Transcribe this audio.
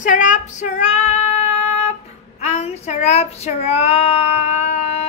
Sarap, sarap! Ang sarap, sarap!